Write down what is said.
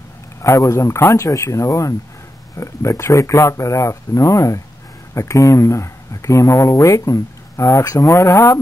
I was unconscious, you know, and about 3 o'clock that afternoon, I came all awake and I asked them what happened.